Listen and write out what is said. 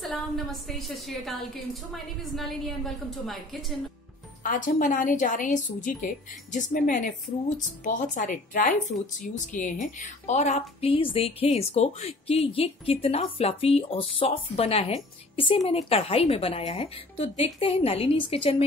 सलाम, नमस्ते, सत श्री अकाल, केम छो? My name is Nalini and welcome to my kitchen. आज हम बनाने जा रहे हैं सूजी केक, जिसमें मैंने फ्रूट्स, बहुत सारे dry fruits use किए हैं। और आप प्लीज़ देखें इसको कि ये कितना फ्लफी और सॉफ्ट बना है। इसे मैंने कढ़ाई में बनाया है। तो देखते हैं नलिनी's किचन में।